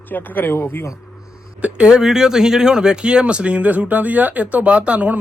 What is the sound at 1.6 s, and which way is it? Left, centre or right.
Speech, centre.